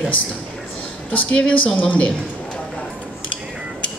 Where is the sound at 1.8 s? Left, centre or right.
Left.